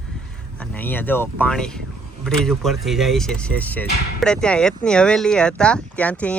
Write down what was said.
અને અહીંયા જો પાણી બ્રિજ ઉપરથી જાય છે શેષ શેષ. આપણે ત્યાં હેતની હવેલી હતા, ત્યાંથી.